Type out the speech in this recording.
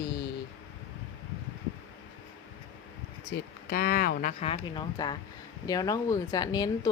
4 79 นะคะ พี่น้องจ๋าเดี๋ยวน้องหวึงจะเน้นตัว